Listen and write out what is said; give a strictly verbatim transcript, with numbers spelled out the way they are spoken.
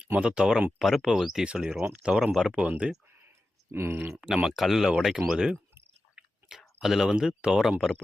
மொதல் துவரம் பருப்பை ஊற்றி சொல்லிடுவோம். துவரம் பருப்பு வந்து நம்ம கல்லில் உடைக்கும்போது அதில் வந்து துவரம் பருப்பு.